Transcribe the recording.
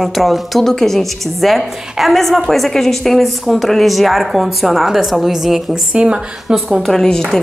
Controla tudo que a gente quiser. É a mesma coisa que a gente tem nesses controles de ar-condicionado, essa luzinha aqui em cima, nos controles de TV.